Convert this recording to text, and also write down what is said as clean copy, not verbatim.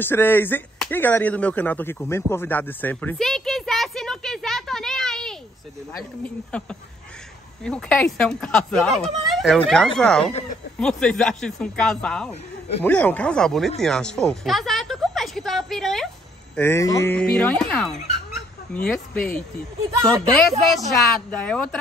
Três. E aí, galerinha do meu canal, tô aqui com o mesmo convidado de sempre. Se quiser, se não quiser, tô nem aí. E o que é isso? É um casal? É um casal. Vocês acham isso um casal? Mulher, é um casal bonitinho, acho fofo. Casal é tu com peixe, que tu é uma piranha. Ei. Piranha não. Me respeite. Então sou desejada, é outra.